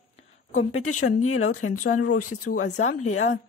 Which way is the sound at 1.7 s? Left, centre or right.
Left.